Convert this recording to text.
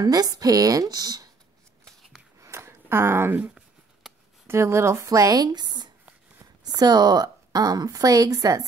On this page, the little flags. So flags that